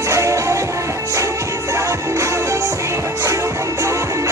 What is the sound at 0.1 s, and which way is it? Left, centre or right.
Music, right.